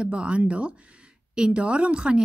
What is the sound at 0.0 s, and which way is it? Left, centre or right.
Speech, right.